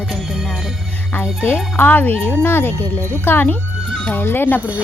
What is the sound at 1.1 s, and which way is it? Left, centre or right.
Speech, left.